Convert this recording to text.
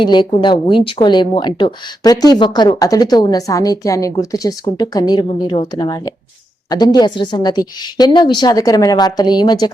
లేకుండా ఊహించుకోలేము అంటూ ప్రతి ఒక్కరూ అతడితో ఉన్న సాన్నిధ్యాన్ని గుర్తు చేసుకుంటూ కన్నీరు మున్నీరు అవుతున్న వాళ్ళే. అదండి అసలు సంగతి. ఎన్నో విషాదకరమైన వార్తలు ఈ మధ్య.